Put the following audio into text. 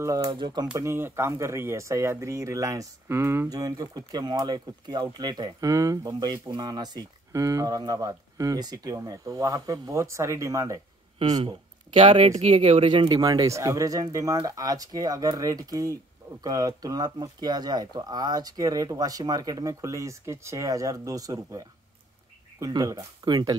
जो कंपनी काम कर रही है सह्याद्री, रिलायंस, जो इनके खुद के मॉल है, खुद की आउटलेट है, बम्बई, पुणे, नासिक, औरंगाबाद, ये सिटियों में, तो वहाँ पे बहुत सारी डिमांड है इसको। क्या रेट की एक average and demand है इसकी? Average and demand आज के अगर रेट की तुलनात्मक किया जाए तो आज के रेट वाशी मार्केट में खुले इसके 6200 रुपया क्विंटल का। क्विंटल।